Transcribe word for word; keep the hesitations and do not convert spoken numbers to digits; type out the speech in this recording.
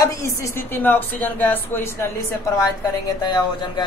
अब इस स्थिति में ऑक्सीजन गैस को इस नली से प्रवाहित करेंगे तो यह ओजोन गैस।